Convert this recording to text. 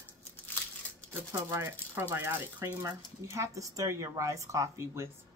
The probiotic creamer. You have to stir your rice coffee with